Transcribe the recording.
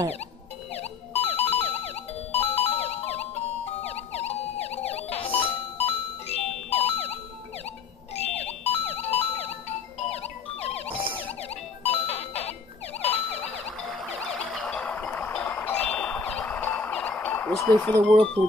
Just wait for the whirlpool.